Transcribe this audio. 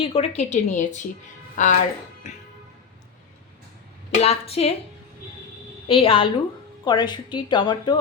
করে কেটে নিয়েছি। আর লাগছে এই আলু, কড়াইশুঁটি, টমেটো।